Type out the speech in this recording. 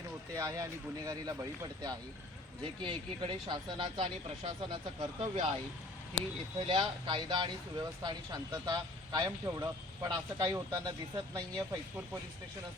होते आहे आणि गुन्हेगारीला बळी पडते आहे, जे की एकीकडे शासनाचं आणि प्रशासनाचं कर्तव्य आहे की इथल्या कायदा आणि सुव्यवस्था आणि शांतता कायम ठेवणं, पण असं काही होताना दिसत नाही आहे. Faizpur police station.